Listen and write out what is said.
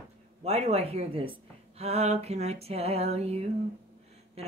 Why do I hear this? How can I tell you that